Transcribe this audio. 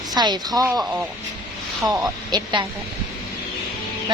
ใส่ท่อออก ท่อเอสได้แล้ว